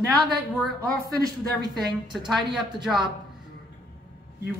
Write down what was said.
Now that we're all finished with everything, to tidy up the job, you